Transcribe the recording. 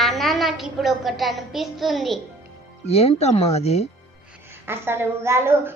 నాన్న, నాకు ఇప్పుడు ఒకటి అనిపిస్తుంది. ఏంటమ్మా అది? అసలు ఉగాలు.